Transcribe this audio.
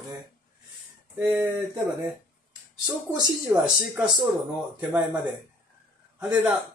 ね。例えばね、走行指示は C 滑走路の手前まで、羽田。